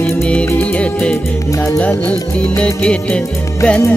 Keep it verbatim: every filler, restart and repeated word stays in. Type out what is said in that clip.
නෙරියට නලල් තිලකෙට.